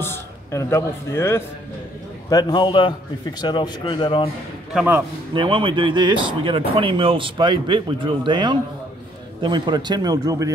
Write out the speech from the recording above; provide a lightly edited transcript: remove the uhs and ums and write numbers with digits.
And a double for the earth. Batten holder, we fix that off, screw that on, come up. Now when we do this, we get a 20 mil spade bit, we drill down, then we put a 10 mil drill bit in.